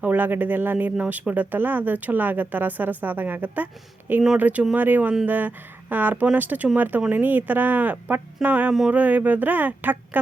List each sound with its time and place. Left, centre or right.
0.0 s speech: right
1.0 s speech: right